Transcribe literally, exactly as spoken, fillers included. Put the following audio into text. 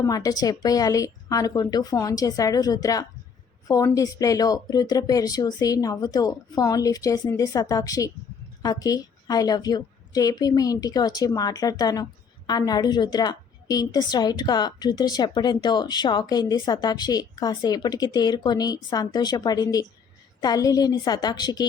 మాట చెప్పేయాలి అనుకుంటూ ఫోన్ చేశాడు రుద్ర. ఫోన్ డిస్ప్లేలో రుద్ర పేరు చూసి నవ్వుతూ ఫోన్ లిఫ్ట్ చేసింది శతాక్షి. అక్కి, I love you. రేపే మీ ఇంటికి వచ్చి మాట్లాడతాను అన్నాడు రుద్ర. ఇంత స్ట్రైట్గా రుద్ర చెప్పడంతో షాక్ అయింది శతాక్షి. కాసేపటికి తేరుకొని సంతోషపడింది. తల్లి లేని శతాక్షికి.